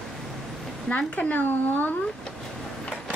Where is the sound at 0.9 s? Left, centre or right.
Left.